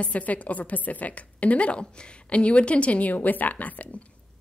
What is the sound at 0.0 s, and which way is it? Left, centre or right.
A woman's voice, left.